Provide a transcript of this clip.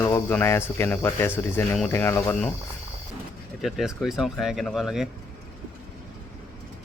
আপোনালোকক জনাই আছোঁ কেনেকুৱা টেষ্ট উঠিছে নেমু টেঙাৰ লগতনো। এতিয়া টেষ্ট কৰি চাওঁ খাই কেনেকুৱা লাগে।